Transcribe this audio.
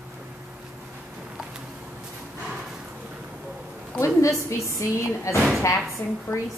Wouldn't this be seen as a tax increase?